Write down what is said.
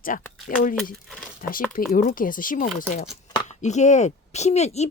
쫙 빼올리다시피 요렇게 해서 심어 보세요. 이게 피면 잎.